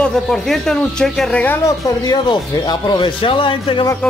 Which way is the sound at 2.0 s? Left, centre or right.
Left.